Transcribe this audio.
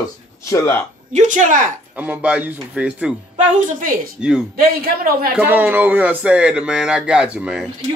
Chill out. You chill out. I'm gonna buy you some fish too. Buy who some fish? You. They ain't coming over here. Come on over here Saturday, man. I got you, man. You.